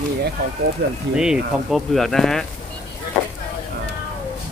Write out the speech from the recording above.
นี่ไงของโกเผือกที นี่ของโกเผือกนะฮะ